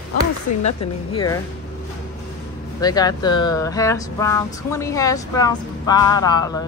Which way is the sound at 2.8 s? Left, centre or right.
Centre.